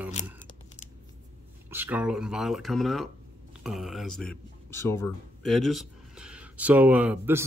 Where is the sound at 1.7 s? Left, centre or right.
Centre.